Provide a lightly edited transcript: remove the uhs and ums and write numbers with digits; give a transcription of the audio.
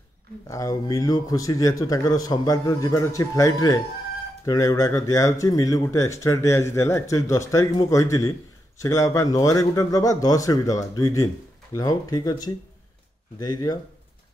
ଆଉ ମିଲୁ ଖୁସି, ଯେହେତୁ ତାଙ୍କର ସୋମବାର ଦିନ ଯିବାର ଅଛି ଫ୍ଲାଇଟ୍ରେ, ତେଣୁ ଏଗୁଡ଼ାକ ଦିଆହେଉଛି। ମିଲୁ ଗୋଟେ ଏକ୍ସଟ୍ରା ଡେ ଆଜି ଦେଲା। ଆକ୍ଚୁଆଲି 10 ତାରିଖ ମୁଁ କହିଥିଲି, ସେ କହିଲା ବାପା 9ରେ ଗୋଟେ ଦେବା, 10ରେ ବି ଦେବା, 2 ଦିନ। କହିଲେ ହଉ ଠିକ୍ ଅଛି, ଦେଇଦିଅ।